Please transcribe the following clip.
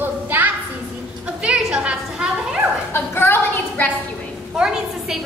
Well, that's easy. A fairy tale has to have a heroine. A girl that needs rescuing. Or needs to save.